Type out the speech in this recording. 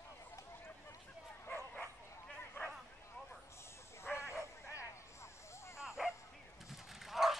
Jenny, come over. Back, back. Stop. Peter. Stop.